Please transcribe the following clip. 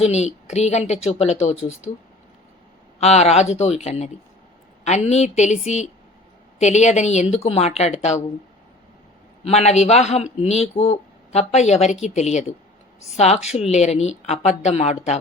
రాజుని క్రీగంటి చూపులతో చూస్తూ ఆ రాజుతో ఇట్లన్నది: అన్నీ తెలిసి తెలియదని ఎందుకు మాట్లాడతావు? మన వివాహం నీకు తప్ప ఎవరికీ తెలియదు. సాక్షులు లేరని అబద్ధం ఆడుతావా?